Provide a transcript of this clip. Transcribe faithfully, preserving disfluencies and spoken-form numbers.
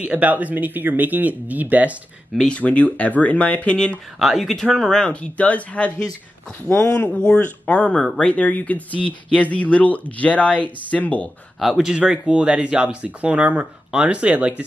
About this minifigure, making it the best Mace Windu ever, in my opinion. Uh, you could turn him around. He does have his Clone Wars armor right there. You can see he has the little Jedi symbol, uh, which is very cool. That is obviously clone armor. Honestly, I'd like to